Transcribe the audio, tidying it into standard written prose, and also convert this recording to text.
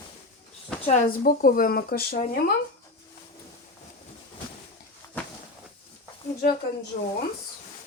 Ще з боковими кишенями. Jack and Jones.